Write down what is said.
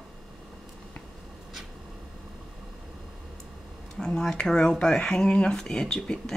I like her elbow hanging off the edge a bit there.